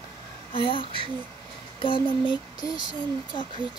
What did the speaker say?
I actually gonna make this, and it's actually